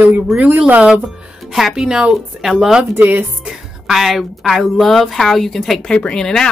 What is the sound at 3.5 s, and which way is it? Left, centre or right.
Speech, centre.